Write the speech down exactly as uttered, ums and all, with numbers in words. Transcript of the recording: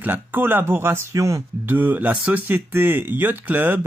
La collaboration de la société Yacht Club.